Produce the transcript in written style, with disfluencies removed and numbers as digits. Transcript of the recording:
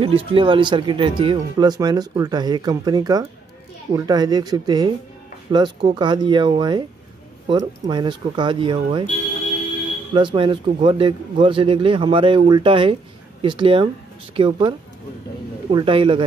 Display वाली circuit रहती है, प्लस माइनस उल्टा है, ये कंपनी का उल्टा है, देख सकते हैं। प्लस को कहाँ दिया हुआ है और माइनस को कहाँ दिया हुआ है। प्लस माइनस को गौर से देख ले, हमारा ये उल्टा है इसलिए हम इसके ऊपर उल्टा ही लगाए।